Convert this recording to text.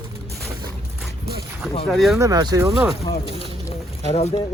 İşler yerinde mi? Her şey yolunda mı? Herhalde.